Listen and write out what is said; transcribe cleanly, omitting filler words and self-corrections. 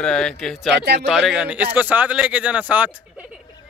रहा है कि चाचू उतारेगा नहीं, इसको साथ लेके जाना साथ।